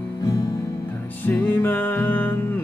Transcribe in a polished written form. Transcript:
다시 만나.